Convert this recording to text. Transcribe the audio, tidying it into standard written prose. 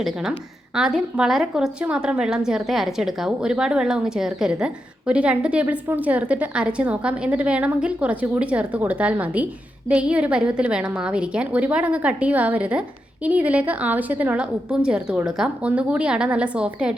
എടുക്കണം. ആദ്യം വളരെ കുറച്ച് മാത്രം വെള്ളം ചേർത്തേ അരച്ചെടുക്കാവൂ. ഒരുപാട് വെള്ളം അങ്ങ് ചേർക്കരുത്. ഒരു 2 ടേബിൾ സ്പൂൺ ചേർത്തിട്ട് അരച്ച് നോക്കാം. എന്നിട്ട് വേണമെങ്കിൽ കുറച്ചുകൂടി ചേർത്ത് കൊടുത്താൽ മതി. ഇത് ഈ ഒരു പരുവത്തിൽ വേണം മാവിരിക്കാൻ. ഒരുപാട് അങ്ങ് കട്ടിയും ആവരുത്. ഇനി ഇതിലേക്ക് ആവശ്യത്തിനുള്ള ഉപ്പും ചേർത്ത് കൊടുക്കാം. ഒന്നുകൂടി അട നല്ല സോഫ്റ്റായിട്ട്